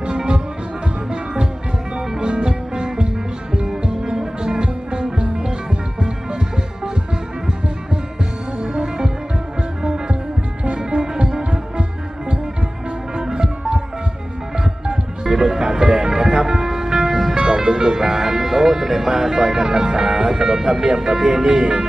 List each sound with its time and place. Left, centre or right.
2.0 s music: right
8.5 s music: right
10.8 s music: right
13.1 s music: right
15.2 s music: centre
21.3 s speech: right